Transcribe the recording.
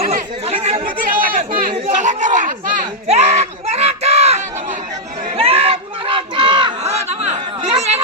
एक मराठा, एक मराठा.